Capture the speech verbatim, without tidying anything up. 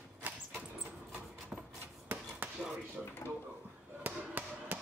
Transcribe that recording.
Sorry, sir. No go.